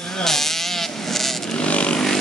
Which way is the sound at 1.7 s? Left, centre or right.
Left.